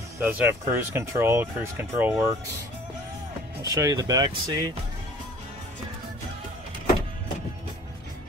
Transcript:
Does have cruise control. Cruise control works. I'll show you the back seat.